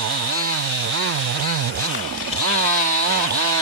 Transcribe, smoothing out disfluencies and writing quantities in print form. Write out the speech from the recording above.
(no speech)